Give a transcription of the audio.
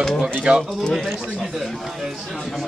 What have you got?